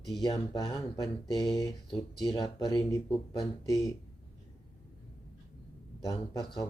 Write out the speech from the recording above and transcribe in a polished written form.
Dutiyampahaṃ bhante suciraparinibbupanti. Taṃ bhagavato.